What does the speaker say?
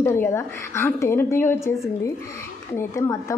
ఉంటుంది కదా, ఆ తేనెటీగ వచ్చేసింది. నేనైతే మొత్తం.